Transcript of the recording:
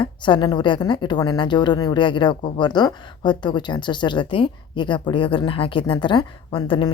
ಸಣ್ಣ ಉರಿಯಾಗನ ಇಟ್ಕೊಂಡೆ. ನಾನು ಜೋರು ಉರಿಯಾಗಿ ಇಡೋಕೆ ಹೋಗ್ಬಾರ್ದು, ಹೊತ್ತೋಗೋ ಚಾನ್ಸಸ್ ಇರ್ತೈತಿ. ಈಗ ಪುಳಿಯೋಗರೆನ ಹಾಕಿದ ನಂತರ ಒಂದು ನಿಮಿಷ.